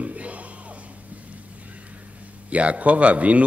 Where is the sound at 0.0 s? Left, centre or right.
Right.